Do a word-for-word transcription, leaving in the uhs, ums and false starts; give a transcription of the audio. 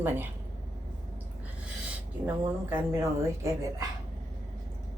มาเนี่ย กินน้ำงูน้ำกันพี่น้องเอ้ยแก้เผ็ด.